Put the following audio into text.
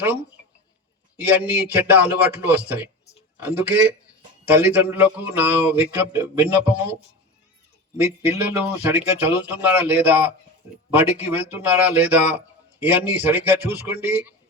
ఇవన్నీ చెడ్డ అలవాట్లు వస్తాయి. అందుకే తల్లిదండ్రులకు నా విన్నపము, మీ పిల్లలు సరిగ్గా చదువుతున్నారా లేదా, బడికి వెళ్తున్నారా లేదా, ఇవన్నీ సరిగ్గా చూసుకోండి.